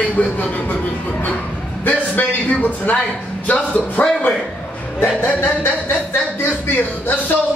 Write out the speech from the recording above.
With this many people tonight just to pray with. That gives me, that shows.